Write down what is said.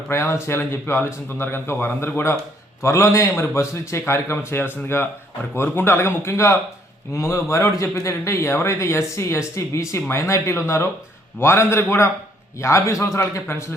ప్రయాణాలు చేయాలని చెప్పి ఆలోచిస్తున్నారు కనుక వారందరూ కూడా త్వరలోనే మరి బస్సులు ఇచ్చే కార్యక్రమం చేయాల్సిందిగా మరి కోరుకుంటూ, అలాగే ముఖ్యంగా మరొకటి చెప్పింది ఏంటంటే ఎవరైతే SC, ST, BC మైనార్టీలు ఉన్నారో వారందరూ కూడా 50 సంవత్సరాలకే పెన్షన్.